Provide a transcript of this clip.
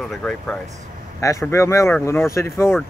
At a great price. Ask for Bill Miller, Lenoir City Ford.